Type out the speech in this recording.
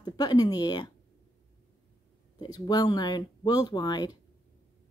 The button in the ear that is well known worldwide.